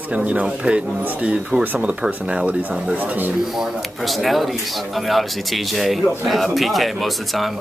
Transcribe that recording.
And, you know, Peyton, Steve, who are some of the personalities on this team? Personalities? I mean, obviously TJ, PK most of the time.